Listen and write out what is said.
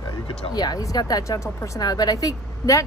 Yeah, you could tell. Yeah, he's got that gentle personality. But I think